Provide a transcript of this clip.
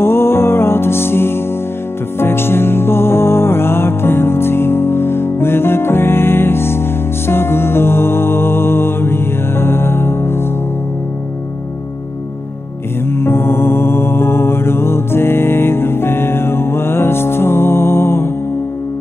For all to see, perfection bore our penalty with a grace so glorious. Immortal day, the veil was torn.